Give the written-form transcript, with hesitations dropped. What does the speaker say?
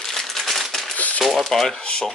So I buy some.